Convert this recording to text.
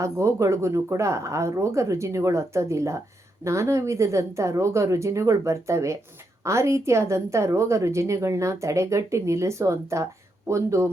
ಗೋವುಗಳಿಗೂ ಕೂಡ ಆ ರೋಗ ರುಜಿನಗಳು ಹತ್ತೋದಿಲ್ಲ. ನಾನಾ ವಿಧದಂಥ ರೋಗ ರುಜಿನಗಳು ಬರ್ತವೆ. ಆ ರೀತಿಯಾದಂಥ ರೋಗ ರುಜಿನಗಳನ್ನ ತಡೆಗಟ್ಟಿ ನಿಲ್ಲಿಸುವಂಥ ಒಂದು.